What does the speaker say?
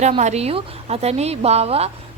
మరియు అతని బావ.